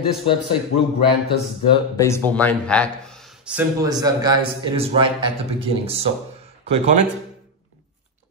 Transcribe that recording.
This website will grant us the Baseball 9 hack. Simple as that, guys. It is right at the beginning. So click on it.